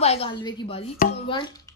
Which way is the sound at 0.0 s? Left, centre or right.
Centre.